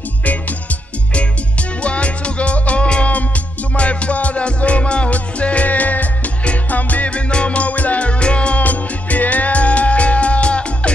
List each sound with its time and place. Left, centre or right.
0.2 s music: left